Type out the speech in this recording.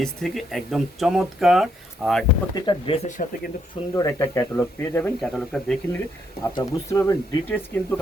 নিচ থেকে একদম চমৎকার। আর প্রত্যেকটা ড্রেসের সাথে কিন্তু সুন্দর একটা ক্যাটালগ পেয়ে যাবেন। ক্যাটালগটা দেখে নিলে আপনারা বুঝতে পারবেন ডিটেলস কিন্তু।